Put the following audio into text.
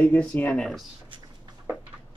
Vegas Yanez.